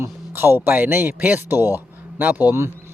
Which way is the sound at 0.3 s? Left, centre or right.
Right.